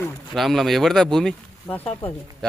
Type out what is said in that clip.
రాములమ్మ. ఎవరిదా భూమి? బసపది.